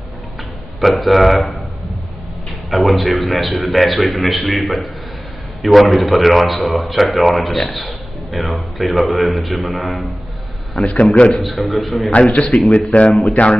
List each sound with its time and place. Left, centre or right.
0.7 s a man's voice: centre
2.7 s a man's voice: centre
11.0 s a man's voice: centre
11.6 s a man's voice: centre
12.1 s a man's voice: left